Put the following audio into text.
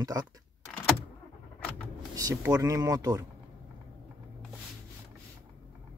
Contact și pornim motorul.